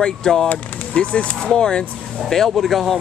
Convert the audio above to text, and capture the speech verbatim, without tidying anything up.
Great dog. This is Florence, available to go home.